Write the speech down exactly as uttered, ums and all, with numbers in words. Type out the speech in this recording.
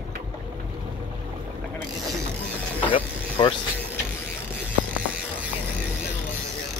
I'm gonna get you. Yep, of course. Get in the middle over here.